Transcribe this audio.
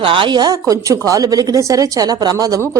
రాయ కొంచెం కాలు బెలికినా సరే చాలా ప్రమాదము.